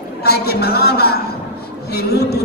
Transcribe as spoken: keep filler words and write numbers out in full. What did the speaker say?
Kai ke malawa he ngutu.